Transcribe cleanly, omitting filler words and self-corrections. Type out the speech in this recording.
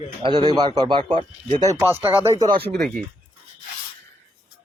আচ্ছা দেখ, বার কর, বার কর। যেটাই 5 টাকা দেয় তোর অসুবিধা কি?